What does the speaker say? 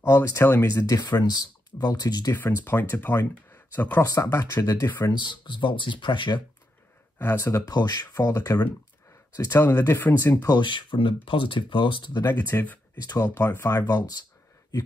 All it's telling me is the difference, voltage difference point to point. So across that battery, the difference, because volts is pressure, so the push for the current. So it's telling me the difference in push from the positive post to the negative is 12.5 volts. You